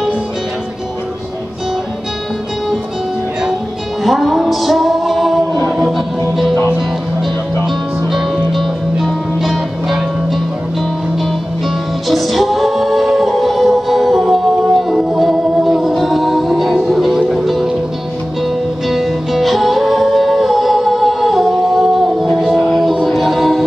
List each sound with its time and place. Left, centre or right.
4.0 s music: centre
7.6 s music: centre
12.1 s music: centre
18.9 s music: centre